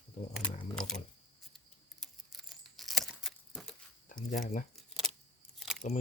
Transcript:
ต้องเอาหนามมันออกก่อน ทำยากนะ